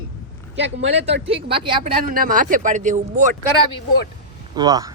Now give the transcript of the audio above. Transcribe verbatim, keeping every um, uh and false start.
ક્યાંક મળે તો ઠીક, બાકી આપણે આનું નામ હાથે પાડી દેવું, બોટ કરાવી બોટ. વાહ.